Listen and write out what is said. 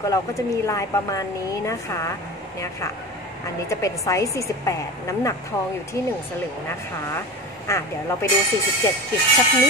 เราก็จะมีลายประมาณนี้นะคะเนี่ยค่ะ อันนี้จะเป็นไซส์ 48 น้ำหนักทองอยู่ที่ 1 สลึงนะคะ อ่ะเดี๋ยวเราไปดู 47 อีกสักนิด